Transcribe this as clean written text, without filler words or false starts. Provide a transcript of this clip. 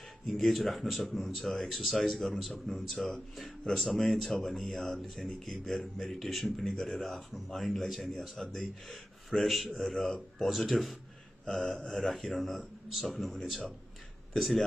Engage राख्न सक्नुहुन्छ, exercise गर्न सक्नुहुन्छ र समय छ भने यहाँहरूले चाहिँ नि केही बेर मेडिटेसन पनि गरेर आफ्नो माइन्डलाई चाहिँ नि असाध्यै फ्रेस र पोजिटिभ राखिरहन सक्नुहुनेछ। त्यसैले।